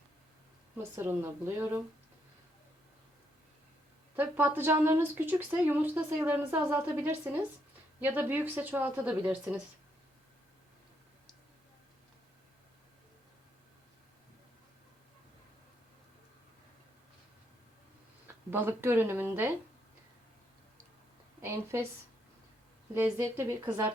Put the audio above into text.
Mısır ununa buluyorum. Tabii patlıcanlarınız küçükse yumurta sayılarınızı azaltabilirsiniz. Ya da büyükse çoğaltabilirsiniz. Balık görünümünde enfes, lezzetli bir kızartma.